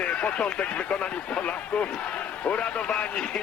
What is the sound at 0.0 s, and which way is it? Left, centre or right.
A man's voice, left.